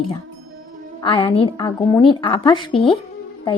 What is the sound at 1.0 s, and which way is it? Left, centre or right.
A woman's voice, centre.